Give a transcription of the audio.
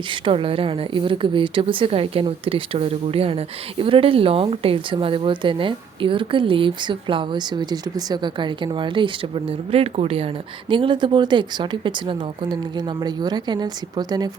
ഇഷ്ടമുള്ളവരാണ്. ഇവർക്ക് വെജിറ്റബിൾസ് കഴിക്കാൻ ഒത്തിരി ഇഷ്ടമുള്ളവർ കൂടിയാണ്. ഇവരുടെ ലോങ് ടെയിൽസും അതുപോലെ തന്നെ ഇവർക്ക് leaves, flowers, vegetables ഒക്കെ കഴിക്കാൻ വളരെ ഇഷ്ടപ്പെടുന്ന ഒരു ബ്രീഡ് കൂടിയാണ്. നിങ്ങളിതുപോലത്തെ എക്സോട്ടിക് പെറ്റ്സിനെ നോക്കുന്നുണ്ടെങ്കിൽ നമ്മുടെ യൂറ കെനൽസ് ഇപ്പോൾ തന്നെ.